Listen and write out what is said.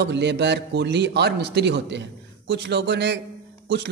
Labour, कुली और मिस्त्री होते हैं। कुछ लोगों ने।